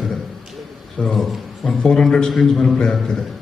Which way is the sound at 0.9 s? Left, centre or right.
Centre.